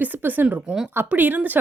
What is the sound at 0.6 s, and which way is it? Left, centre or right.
Speech, centre.